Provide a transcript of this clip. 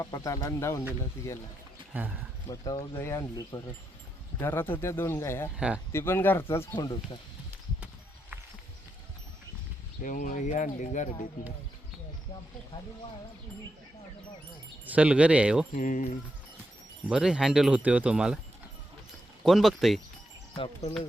मापात आला आणि दावणीलाच गेला. मग तेव्हा गाई आणली परत. घरात होत्या दोन गाया. ती पण घरचाच खोंड होता, त्यामुळे ही आणली गारडीत. सलगरे आहे हो. बरे हँडल होते हो तुम्हाला. कोण बघतंय? आपणच.